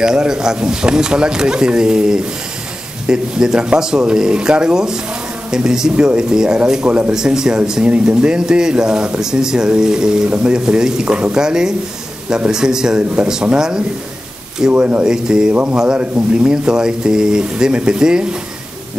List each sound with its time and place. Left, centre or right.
0.0 s speech: centre
14.7 s speech: right
15.0 s speech: centre
15.5 s speech: right
15.8 s speech: centre